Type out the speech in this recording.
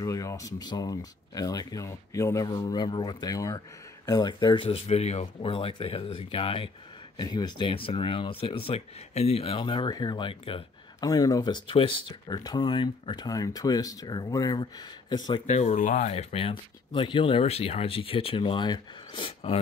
Really awesome songs, and like, you know, you'll never remember what they are. And like, there's this video where like they had this guy and he was dancing around. It was like, and I'll never hear like, I don't even know if it's twist or time or time twist or whatever. It's like they were live, man. Like, you'll never see Haji Kitchen live.